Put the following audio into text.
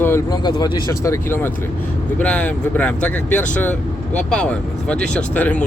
Do Elbląga 24 km. Wybrałem. Tak jak pierwsze łapałem. 24 mu.